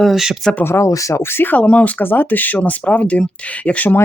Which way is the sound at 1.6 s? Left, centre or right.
Left.